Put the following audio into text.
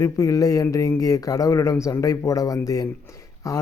இருப்பு இல்லை என்று இங்கே கடவுளிடம் சண்டை போட வந்தேன்.